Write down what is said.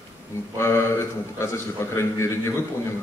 По этому показателю, по крайней мере, не выполнено.